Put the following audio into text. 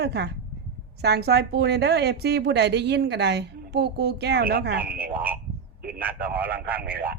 อค่ะ สร้างซอยปู่ในเด้อ FC ผู้ใดได้ยินก็ได้ ปู่กู่แก้วเนาะค่ะ นี่ละขึ้นนัดหอลังข้างนี่ละ